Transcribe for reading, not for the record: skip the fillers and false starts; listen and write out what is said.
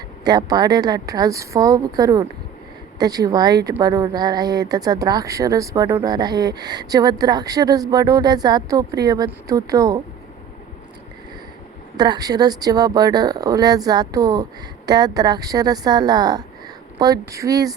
त्या पाण्याला ट्रान्सफॉर्म करून त्याची वाईन बनवणार आहे, त्याचा द्राक्षरस बनवणार आहे. जेव्हा द्राक्षरस बनवला जातो प्रिय बंधू, तो द्राक्षरस जेव्हा बनवला जातो, त्या द्राक्षरसाला 25.